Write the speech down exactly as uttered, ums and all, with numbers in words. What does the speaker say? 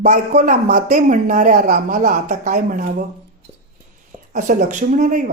बायकोला माते म्हणणाऱ्या रामाला आता काय म्हणावं असं लक्ष्मणालाही.